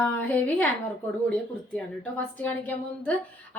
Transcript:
Heavy hand വർക്കോട് കൂടിയ കുർത്തിയാണ് കേട്ടോ ഫസ്റ്റ് കാണിക്കാൻ പോകുന്നത്.